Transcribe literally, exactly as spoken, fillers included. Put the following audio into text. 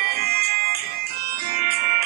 (no speech)